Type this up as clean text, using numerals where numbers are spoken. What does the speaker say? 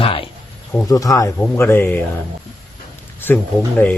ท้าย โค้งสุดท้ายผมก็ได้ ซึ่งผมได้